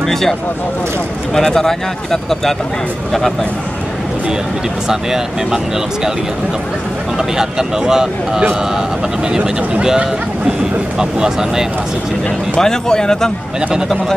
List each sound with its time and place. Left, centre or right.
0.0 s speech: centre
4.8 s speech: centre
7.2 s speech: centre
11.0 s speech: centre
12.5 s speech: centre